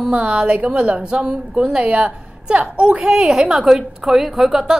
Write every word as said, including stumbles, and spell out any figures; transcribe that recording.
啊，你咁嘅良心管理啊，即係 OK，起碼佢佢佢覺得。